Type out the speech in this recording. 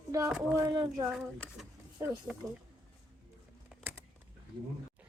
Да, у Енерджайзер. Ось який.